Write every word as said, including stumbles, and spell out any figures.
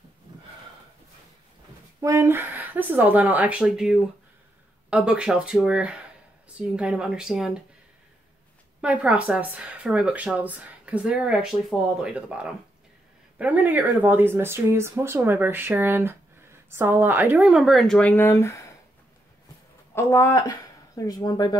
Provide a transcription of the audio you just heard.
When this is all done, I'll actually do a bookshelf tour so you can kind of understand my process for my bookshelves, because they're actually full all the way to the bottom. But I'm gonna get rid of all these mysteries. Most of them are by Sharon Sala. I do remember enjoying them a lot. There's one by